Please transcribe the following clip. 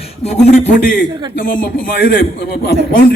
கும்மிடிப்பூண்டி நம்ம இது பவுண்டரி.